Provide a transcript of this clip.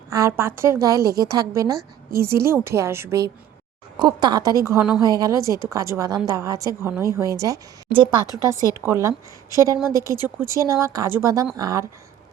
আর পাত্রের গায়ে লেগে থাকবে না, ইজিলি উঠে আসবে। খুব তাড়াতাড়ি ঘন হয়ে গেল, যেহেতু কাজু বাদাম দেওয়া আছে ঘনই হয়ে যায়। যে পাত্রটা সেট করলাম সেটার মধ্যে কিছু কুচিয়ে নেওয়া কাজু বাদাম আর